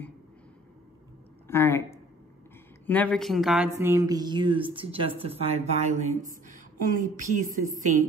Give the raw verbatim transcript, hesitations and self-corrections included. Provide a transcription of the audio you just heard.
All right. Never can God's name be used to justify violence. Only peace is saint.